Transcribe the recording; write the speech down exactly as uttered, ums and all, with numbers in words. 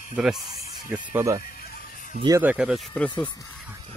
Здрасте, господа. Деда, короче, присутствует.